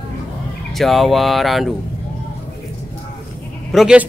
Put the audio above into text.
Jawa Randu. Bro guys.